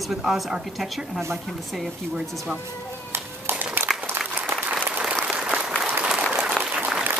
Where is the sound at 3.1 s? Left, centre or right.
Right.